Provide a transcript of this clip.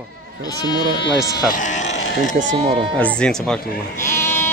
الله يسخر. فين كالسمورة؟ الزين تبارك الله.